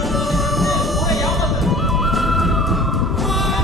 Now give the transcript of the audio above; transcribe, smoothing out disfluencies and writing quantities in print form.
ஊரை ஏமாத்துறது.